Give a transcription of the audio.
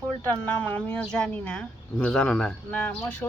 ফুলটার নাম আমিও জানি না। তুমি জানো না? না।